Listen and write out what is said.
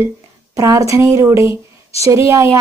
പ്രാർത്ഥനയിലൂടെ ശരിയായ